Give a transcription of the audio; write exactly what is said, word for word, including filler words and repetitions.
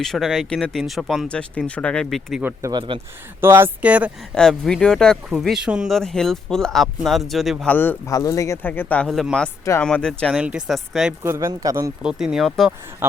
দুইশো টাকায় কিনে তিনশো পঞ্চাশ তিনশো টাকায় বিক্রি করতে পারবেন। তো আজকের ভিডিওটা খুবই সুন্দর, হেল্পফুল। আপনার যদি ভালো ভালো লেগে থাকে তাহলে মাস্ট আমাদের চ্যানেলটি সাবস্ক্রাইব করবেন, কারণ প্রতিনিয়ত।